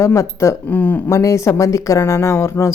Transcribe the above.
ಮತ್ತು ಮನೆ ಸಂಬಂಧಿಕರನ್ನ ಅವ್ರನ್ನ.